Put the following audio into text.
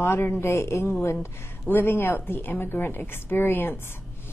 Modern-day England, living out the immigrant experience.